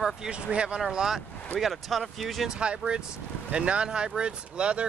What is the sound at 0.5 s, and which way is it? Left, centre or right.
Speech, right.